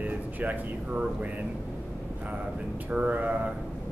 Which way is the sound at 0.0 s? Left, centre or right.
Right.